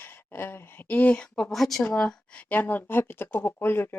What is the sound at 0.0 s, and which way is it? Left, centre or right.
Speech, left.